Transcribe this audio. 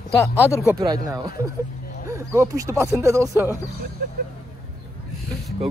Other copyright now. Go push the button that also. Go.